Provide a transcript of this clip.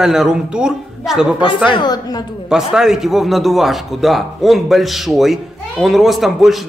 Рум-тур, да, чтобы поставить его в надувашку, да. Он большой, он ростом больше.